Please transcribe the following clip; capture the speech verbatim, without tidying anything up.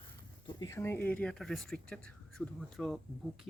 তো এখানে এই এরিয়াটা রেস্ট্রিক্টেড, শুধুমাত্র বুকি।